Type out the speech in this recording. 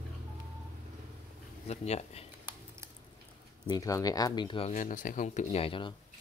Rất nhạy. Bình thường cái át bình thường nó sẽ không tự nhảy cho đâu.